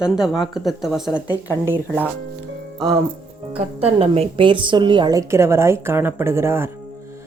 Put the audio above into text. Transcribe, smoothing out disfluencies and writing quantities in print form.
தந்த வாக்குத்தத்த வசனத்தை கண்டீர்களா? ஆம், கர்த்தர் நம்மை பேர் சொல்லி அழைக்கிறவராய் காணப்படுகிறார்.